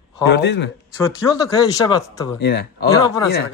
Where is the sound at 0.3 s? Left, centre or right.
Left.